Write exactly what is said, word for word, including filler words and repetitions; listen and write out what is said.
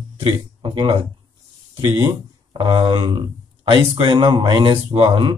Three, ஓகேங்களா? Three I ஸ்கொயர்னா minus one.